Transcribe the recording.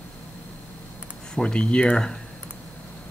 For the year.